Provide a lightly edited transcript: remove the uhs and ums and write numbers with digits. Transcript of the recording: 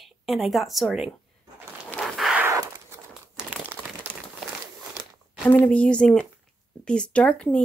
And I got sorting. I'm going to be using these dark navy.